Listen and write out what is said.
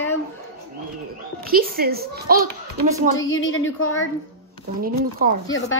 Pieces. Oh, you're missing one. Do you need a new card? Do I need a new card? Do you have a